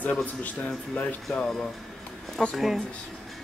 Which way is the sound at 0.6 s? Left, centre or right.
Left.